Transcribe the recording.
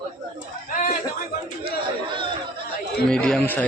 Medium size.